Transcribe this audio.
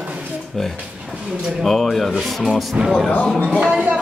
Where? Oh yeah, the small snake. Yeah.